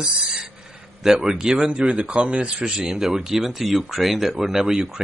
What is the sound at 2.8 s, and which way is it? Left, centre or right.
Speech, centre.